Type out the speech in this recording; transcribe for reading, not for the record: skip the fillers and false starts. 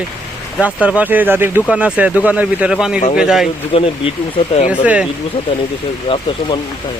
রাস্তার পাশে যাদের দোকান আছে, দোকানের ভিতরে পানি ঢুকে যায়। দোকানে বিট উঁচাতে ঠিক আছে? বিট উঁচাতে নেই, দেশের রাস্তা সমান থাকে।